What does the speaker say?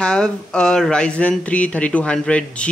Have a Ryzen 3 3200G.